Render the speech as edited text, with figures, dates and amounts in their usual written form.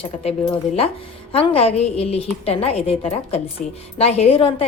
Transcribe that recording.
ಅವಶ್ಯಕತೆ ಬೀಳೋದಿಲ್ಲ. ಹಾಗಾಗಿ ಇಲ್ಲಿ ಹಿಟ್ಟನ್ನು ಇದೇ ಥರ ಕಲಸಿ. ನಾ ಹೇಳಿರುವಂಥ.